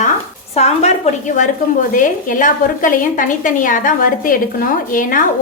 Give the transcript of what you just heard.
சாம்பார் பொடிக்கு வறுக்கும் போது எல்லா பொருட்களையும் தனித்தனியாக தான் வறுத்து எடுக்கணும். ஏன்னா